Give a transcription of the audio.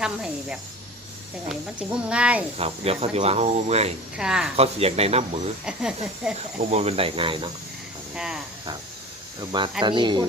ทำให้แบบจังไงมันสิงมง่าย ครับเดี๋ยวเขาสิว่าเฮางมง่าย ค่ะ เขาสิอยากได้น้ำมือโอ้บ่เป็นได้ง่ายเนาะ ค่ะ ครับมาตอนนี้ อันนี้ผู้